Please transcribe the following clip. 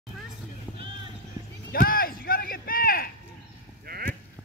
Guys, you gotta get back! You all right?